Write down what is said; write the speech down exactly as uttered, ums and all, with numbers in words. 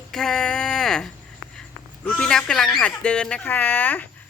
ค่ะ ดูพี่นับกำลังหัดเดินนะคะ